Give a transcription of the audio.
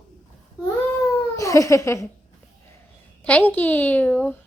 Thank you.